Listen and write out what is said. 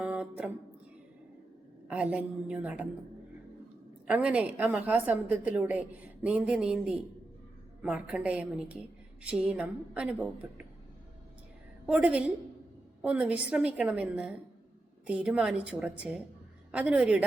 മാത്രം അലഞ്ഞു നടന്നു. അങ്ങനെ ആ മഹാസമുദ്രത്തിലൂടെ നീന്തി നീന്തി മാർക്കണ്ഡേയ മുനിക്ക് ക്ഷീണം അനുഭവപ്പെട്ടു. ഒടുവിൽ ഒന്ന് വിശ്രമിക്കണമെന്ന് തീരുമാനിച്ചുറച്ച് അതിനൊരിടം.